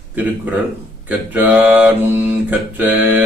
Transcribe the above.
திருக்குறள். கற்றார் முன் கற்ற.